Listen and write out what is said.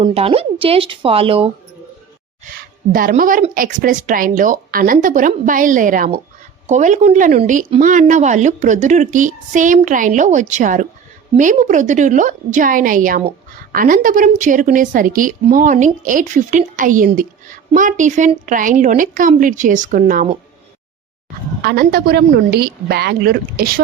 ఉంటాను, just follow. Dharmavaram express ట్రైన్లో అనంతపురం బయలుదేరాము. కోవెలకుంట్ల నుండి మా అన్న వాళ్ళు ప్రొద్దుటూరుకి సేమ్ ట్రైన్లో వచ్చారు. మేము ప్రొద్దుటూరులో జాయిన్ అయ్యాము. అనంతపురం చేరుకునేసరికి మార్నింగ్ 8:15 అయ్యింది. మా టిఫిన్ ట్రైన్లోనే కంప్లీట్ చేసుకున్నాము. అనంతపురం నుండి బెంగళూరు.